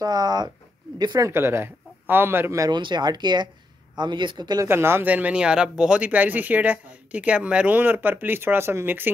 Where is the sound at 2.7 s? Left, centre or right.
Right.